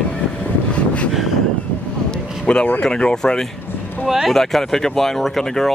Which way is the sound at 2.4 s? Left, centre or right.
Centre.